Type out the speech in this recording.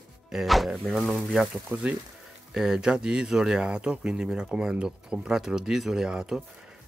Me l'hanno inviato così, già disoleato, quindi mi raccomando, compratelo disoleato.